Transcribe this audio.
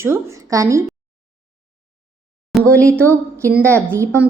కానీ రంగోలీతో కింద దీపం.